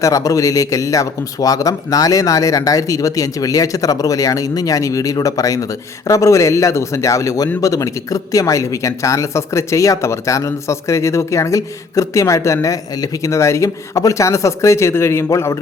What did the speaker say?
Rubber വിലയിലേക്ക് എല്ലാവർക്കും സ്വാഗതം. 4/4/2025 വെള്ളിയാഴ്ചത്തെ rubber വിലയാണ് ഇന്ന് ഞാൻ ഈ വീഡിയോയിലൂടെ പറയുന്നത്. റബ്ബർ വില എല്ലാ ദിവസവും രാവിലെ 9 മണിക്ക് കൃത്യമായി ലഭിക്കാൻ ചാനൽ സബ്സ്ക്രൈബ് ചെയ്യാത്തവർ ചാനൽ ഒന്ന് സബ്സ്ക്രൈബ് ചെയ്ത് വെക്കുകയാണെങ്കിൽ കൃത്യമായിട്ട് തന്നെ ലഭിക്കുന്നതായിരിക്കും. അപ്പോൾ ചാനൽ സബ്സ്ക്രൈബ് ചെയ്ത് കഴിയുമ്പോൾ അവിടെ